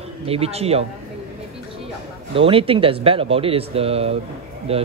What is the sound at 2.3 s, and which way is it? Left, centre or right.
Speech, right.